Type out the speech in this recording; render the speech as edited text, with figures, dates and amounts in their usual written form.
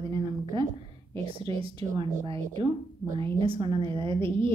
അതിനെ നമുക്ക് x raise to 1 by 2 minus 1 എന്ന് എഴുതാം. അതായത് ഈ